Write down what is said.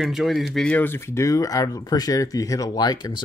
Enjoy these videos. If you do, I would appreciate it if you hit a like and